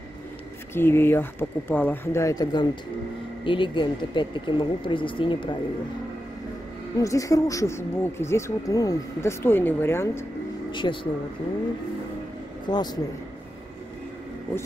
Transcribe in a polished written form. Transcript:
В Киеве я покупала. Да, это Гант или Гент. Опять-таки могу произнести неправильно. Ну, здесь хорошие футболки. Здесь вот, ну, достойный вариант. Честно, вот, ну, классные.